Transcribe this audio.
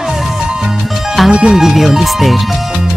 Audio y Video Lister.